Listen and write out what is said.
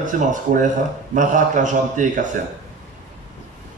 Établissement scolaire Maracle-Argenté-Cassin.